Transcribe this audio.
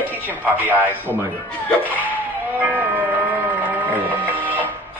Teach him puppy eyes. Oh my God. Oh.